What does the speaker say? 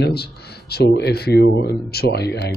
So if you, so I